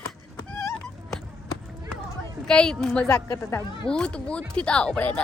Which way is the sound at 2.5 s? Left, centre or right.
Centre.